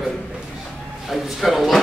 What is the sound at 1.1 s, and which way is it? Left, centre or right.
Speech, centre.